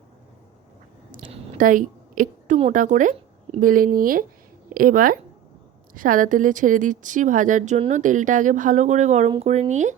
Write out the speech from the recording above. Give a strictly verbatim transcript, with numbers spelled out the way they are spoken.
তাই একটু মোটা করে বেলে নিয়ে এবার সাদা তেলে ছেড়ে দিচ্ছি ভাজার জন্য। তেলটা আগে ভালো করে গরম করে নিয়ে।